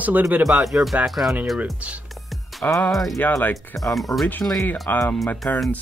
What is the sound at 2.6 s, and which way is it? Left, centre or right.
Speech, left.